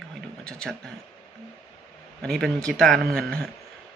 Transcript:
ให้ดูกันชัดๆนะฮะ อันนี้เป็นกีตาร์น้ำเงินนะฮะ